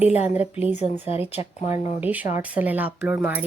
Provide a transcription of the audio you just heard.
ಇಲ್ಲ ಅಂದರೆ ಪ್ಲೀಸ್ ಒಂದ್ಸಾರಿ ಚೆಕ್ ಮಾಡಿ ನೋಡಿ. ಶಾರ್ಟ್ಸಲ್ಲೆಲ್ಲ ಅಪ್ಲೋಡ್ ಮಾಡಿ.